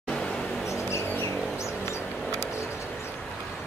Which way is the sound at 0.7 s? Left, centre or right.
Left.